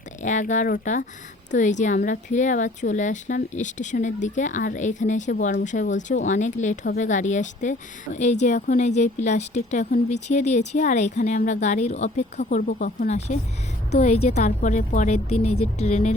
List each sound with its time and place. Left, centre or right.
0.2 s a woman's voice: left